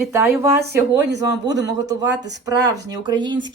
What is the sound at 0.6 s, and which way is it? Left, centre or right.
Speech, right.